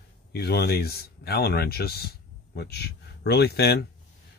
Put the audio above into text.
Use one of these Allen wrenches, which really thin.